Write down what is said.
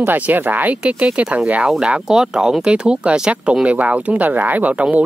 Chúng ta sẽ rải cái thằng gạo đã có trộn cái thuốc sát trùng này vào, chúng ta rải vào trong ô.